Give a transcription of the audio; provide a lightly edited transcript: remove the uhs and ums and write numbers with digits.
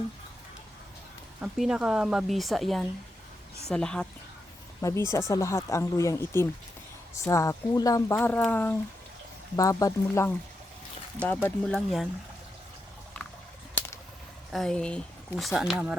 Ang pinakamabisa yan sa lahat. Mabisa sa lahat ang luyang itim. Sa kulam, barang, babad mo lang. Babad mo lang yan. Ay kusa na.